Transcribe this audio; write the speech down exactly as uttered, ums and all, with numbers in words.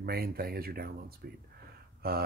Main thing is your download speed. Uh,